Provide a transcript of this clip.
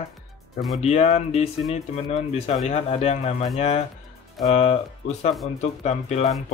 Kemudian di sini teman-teman bisa lihat ada yang namanya usap untuk tampilan.